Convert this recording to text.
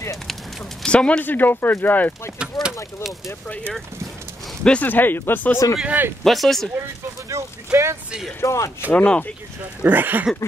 Someone should go for a drive. Like, 'cause we're in like a little dip right here. This is, hey, let's listen. Let's listen. What are we supposed to do if you can't see it? John, I don't know. Take your truck.